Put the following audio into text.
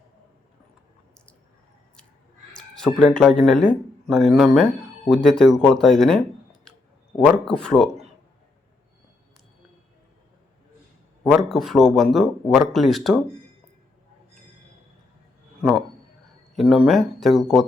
Superintendent ಲಾಗಿನಲ್ಲಿ ನಾನು ಇನ್ನೊಮ್ಮೆ ಹುದ್ದೆ ತೆಗೆದುಕೊಳ್ತಾ ಇದ್ದೀನಿ. ವರ್ಕ್ ಫ್ಲೋ ಬಂದು work list no, ಇನ್ನೊಮ್ಮೆ ತೆಗೆದುಕೊಳ್ತಾ.